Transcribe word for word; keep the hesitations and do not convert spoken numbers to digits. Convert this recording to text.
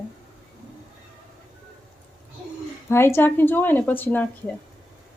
ભાઈ ચાખી જોવે ને પછી નાખીએ.